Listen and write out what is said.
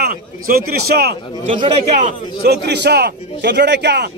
3400 14 টাকা, 3400 14 টাকা।